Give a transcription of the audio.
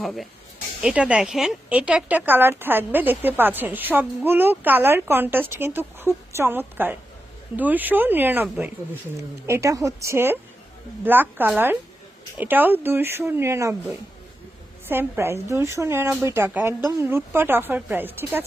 হবে। এটা দেখেন, এটা একটা কালার থাকবে, দেখতে পাচ্ছেন সবগুলো কালার কন্ট্রাস্ট কিন্তু খুব চমৎকার। 299। এটা হচ্ছে ব্ল্যাক কালার, এটাও 299, সেম প্রাইস 299 টাকা, একদম লুটপাট অফার প্রাইস, ঠিক আছে।